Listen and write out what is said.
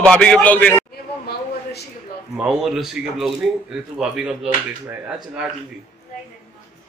भाभी के ब्लॉग देखना। वो माऊ और ऋषि के ब्लॉग। माऊ और ऋषि के ब्लॉग नहीं, रितु भाभी का ब्लॉग देखना है। आज चला जल्दी। नहीं देखना।